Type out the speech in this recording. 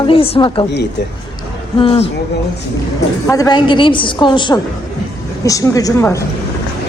İyisin bakalım. İyiydi. Hadi ben gireyim, siz konuşun. İşim gücüm var.